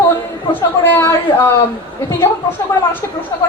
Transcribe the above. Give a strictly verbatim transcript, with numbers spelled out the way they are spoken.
প্রশ্ন করে আর আম, তিনি যখন প্রশ্ন করে মানুষকে প্রশ্ন করা।